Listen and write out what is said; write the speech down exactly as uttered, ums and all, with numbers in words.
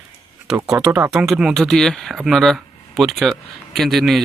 তো কতটা আতঙ্কের মধ্য দিয়ে আপনারা পরীক্ষা কেন্দ্রে নিয়ে?